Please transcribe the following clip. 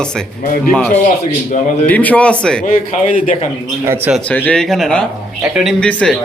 আছে। মানে ডিম সহ আছে কিন্তু আমাদের। ডিম সহ আছে। ওই খাওয়াই যে দেখান। আচ্ছা আচ্ছা, এই যে এইখানে না একটা ডিম দিছে।